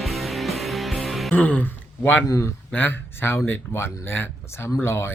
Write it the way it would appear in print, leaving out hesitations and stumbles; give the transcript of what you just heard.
วันนะชาวเน็ตวันนะซ้ำรอย